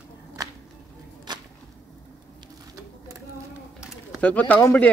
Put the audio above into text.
ಸ್ವಲ್ಪ ತಗೊಂಬಿಡಿ.